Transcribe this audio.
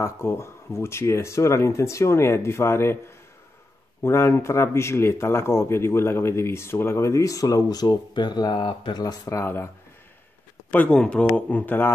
Tacco VCS. Ora l'intenzione è di fare un'altra bicicletta, la copia di quella che avete visto. Quella che avete visto la uso per la strada. Poi compro un telaio.